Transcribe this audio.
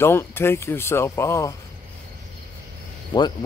Don't take yourself off.